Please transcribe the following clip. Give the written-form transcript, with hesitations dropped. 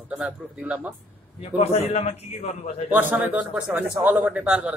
तपाईँलाई प्रुफ दिउँला म। पर्सा जिल्लामा के के गर्नुपर्छ? पर्सामै गर्नुपर्छ भन्ने छ, अल ओभर नेपाल।